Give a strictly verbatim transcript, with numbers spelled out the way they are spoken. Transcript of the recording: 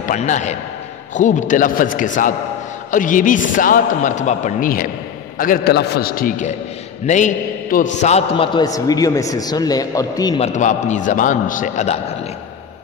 पढ़ना है खूब तलफ़्फ़ुज़ के साथ, और ये भी सात मरतबा पढ़नी है अगर तलफ़्फ़ुज़ ठीक है, नहीं तो सात मरतबा इस वीडियो में से सुन लें और तीन मरतबा अपनी ज़बान से अदा कर लें।